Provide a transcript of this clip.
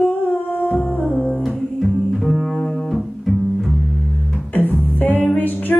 A fairy.